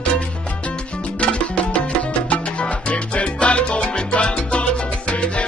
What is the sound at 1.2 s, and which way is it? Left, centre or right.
Music, left.